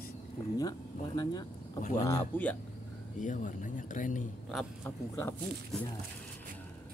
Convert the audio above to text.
Bulunya warnanya abu-abu ya? Iya, warnanya keren nih. Abu kelabu. Iya.